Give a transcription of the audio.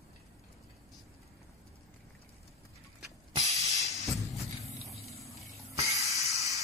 (no speech)